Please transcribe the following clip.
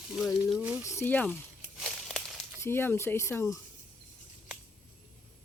Walo, 9. 9 sa isang.